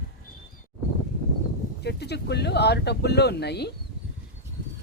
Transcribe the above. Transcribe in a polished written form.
చెట్టు చిక్కుళ్ళు 6 టబ్బుల్లో ఉన్నాయి.